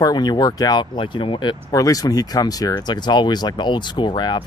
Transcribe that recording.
Part when you work out, like, you know, or at least when he comes here, it's like it's always like the old school rap.